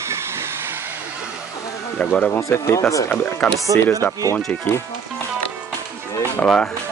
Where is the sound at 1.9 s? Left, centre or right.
Centre.